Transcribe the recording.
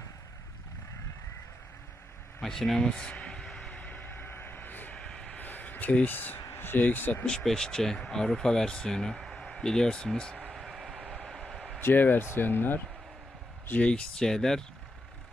Makinamız Case JX65C Avrupa versiyonu biliyorsunuz. C versiyonlar, JXC'ler.